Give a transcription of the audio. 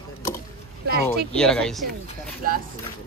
हो, ये रहा गाइस।